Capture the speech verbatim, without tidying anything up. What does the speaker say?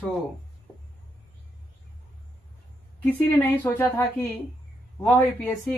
तो किसी ने नहीं सोचा था कि वह U P S C.